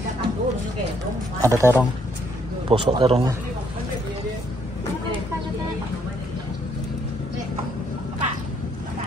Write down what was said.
Ada terong, bosok terongnya.